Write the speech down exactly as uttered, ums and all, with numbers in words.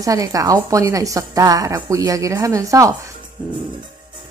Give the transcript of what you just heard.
사례가 아홉 번이나 있었다라고 이야기를 하면서 음,